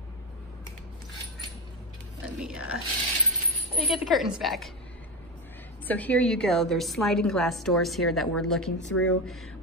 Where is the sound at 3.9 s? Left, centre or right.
Centre.